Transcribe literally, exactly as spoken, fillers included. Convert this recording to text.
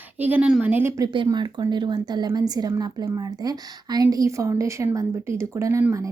ಈಗ ನಾನು ಮನೇಲಿ ಪ್ರಿಪೇರ್ ಮಾಡ್ಕೊಂಡಿರುವಂಥ ಲೆಮನ್ ಸಿರಮ್ನ ಅಪ್ಲೈ ಮಾಡಿದೆ. ಆ್ಯಂಡ್ ಈ ಫೌಂಡೇಶನ್ ಬಂದುಬಿಟ್ಟು ಇದು ಕೂಡ ನಾನು ಮನೇಲಿ.